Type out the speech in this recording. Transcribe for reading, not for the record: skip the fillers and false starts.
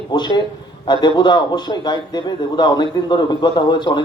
বসে দেবুদা অবশ্যই গাইড দেবে। দেবুদা অনেকদিন ধরে অভিজ্ঞতা হয়েছে, অনেক।